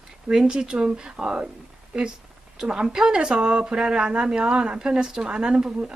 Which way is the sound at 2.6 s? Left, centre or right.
Centre.